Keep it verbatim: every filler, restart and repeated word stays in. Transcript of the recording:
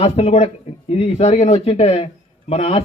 ఆస్తులు కూడా ఇది ఈసారిగా వచ్చింటే మన ఆస్తి.